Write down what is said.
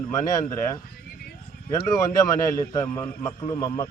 ಮನೆ ಅಂದರೆ ಎಲ್ಲರೂ ಒಂದೇ ಮನೆಯಲ್ಲಿ ಮಕ್ಕಳು ಮೊಮ್ಮಕ್ಕಳು.